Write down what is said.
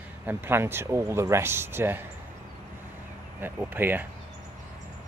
and plant all the rest up here.